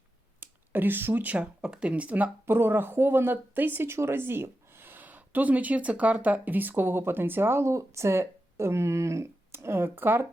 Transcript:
Рішуча активність. Вона прорахована тисячу разів. Туз мечів – це карта військового потенціалу, це карта.